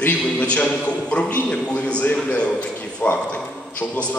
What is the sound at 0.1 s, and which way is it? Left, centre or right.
A man's voice, left.